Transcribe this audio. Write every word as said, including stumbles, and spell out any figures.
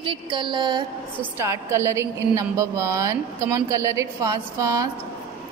Favorite color. So start coloring in number one. Come on, color it fast, fast.